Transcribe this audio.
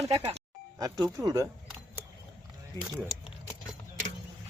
কাকা। আর একটু উপরে উঠো। ভিডিও।